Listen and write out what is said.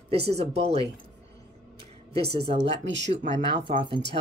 This is a bully. This is a let me shoot my mouth off and tell